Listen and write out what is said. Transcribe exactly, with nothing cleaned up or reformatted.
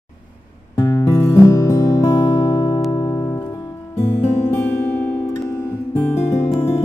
(no speech)